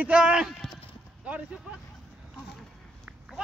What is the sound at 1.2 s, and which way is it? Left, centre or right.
Speech, right.